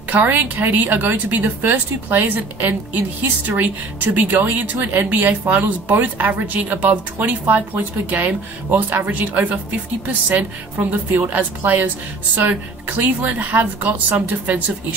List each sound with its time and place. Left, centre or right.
0.1 s speech: right
10.8 s speech: right